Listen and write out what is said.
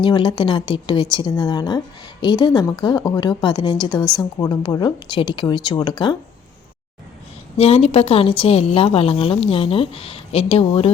കഞ്ഞിവെള്ളത്തിനകത്ത് ഇട്ട് വെച്ചിരുന്നതാണ്. ഇത് നമുക്ക് ഓരോ 15 ദിവസം കൂടുമ്പോഴും ചെടിക്ക് ഒഴിച്ചു കൊടുക്കാം. ഞാനിപ്പോൾ കാണിച്ച എല്ലാ വളങ്ങളും ഞാൻ എന്റെ ഓരോ